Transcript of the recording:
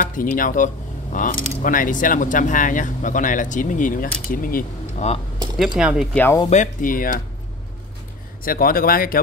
Thì như nhau thôi. Đó, con này thì sẽ là 120 nhá, và con này là 90.000 nhá, 90.000. Đó. Tiếp theo thì kéo bếp thì sẽ có cho các bác cái kéo.